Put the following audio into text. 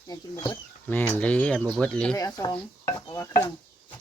ยังกินบ่เบิด แม่นเลยอันบ่เบิดเลย เลยเอาสองเพราะว่าเครื่อง